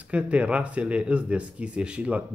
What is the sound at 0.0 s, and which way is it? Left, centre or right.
Speech, right.